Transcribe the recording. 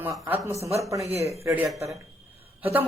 ಆತ್ಮಸಮರ್ಪಣೆಗೆ ready ಆಗ್ತಾರೆ.